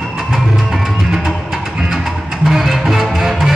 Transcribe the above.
(no speech)